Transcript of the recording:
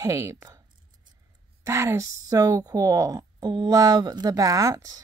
Cape. That is so cool. Love the bat.